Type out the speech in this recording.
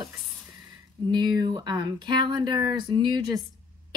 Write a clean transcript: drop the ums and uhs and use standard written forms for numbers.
New calendars, new just